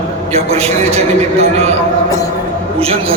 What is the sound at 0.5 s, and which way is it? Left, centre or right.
A man's voice, right.